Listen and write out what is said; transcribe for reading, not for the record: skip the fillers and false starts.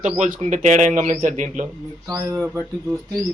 పోల్చుకుంటే తేడా ఏం గమనించారు దీంట్లో? మిగతా బట్టి చూస్తే.